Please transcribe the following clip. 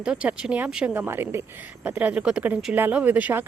చర్చనీయాంశంగా మారింది. భద్రాద్రి కొత్తగూడెం జిల్లాలో వివిధ శాఖ.